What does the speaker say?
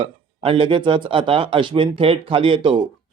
आणि लगेचच आता अश्विन थेट खाली येतो.